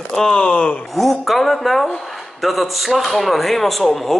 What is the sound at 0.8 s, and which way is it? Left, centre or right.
A woman's voice, centre.